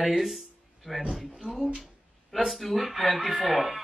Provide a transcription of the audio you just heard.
That is 22 plus 2, 24.